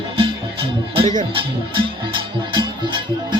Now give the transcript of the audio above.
खड़ी कर।